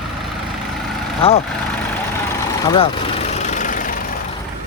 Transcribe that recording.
आओ, Ram Ram.